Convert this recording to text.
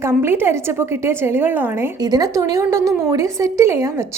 Complete അരിച്ചപ്പോൾ കിട്ടിയ ചെളിവെള്ളമാണേ. ഇതിനെ തുണി കൊണ്ടൊന്ന് മൂടി സെറ്റിൽ ചെയ്യാൻ വെച്ചു.